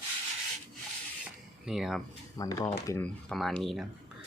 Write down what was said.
นี่นะครับ มันก็เป็นประมาณนี้นะ